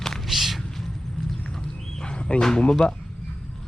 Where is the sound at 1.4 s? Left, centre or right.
Centre.